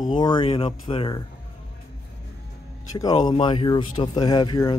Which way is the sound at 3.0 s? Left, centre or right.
Centre.